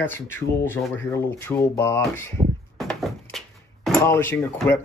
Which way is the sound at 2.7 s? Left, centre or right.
Centre.